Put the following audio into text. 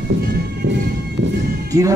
Kiran.